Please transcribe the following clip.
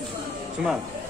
Tushunmadim.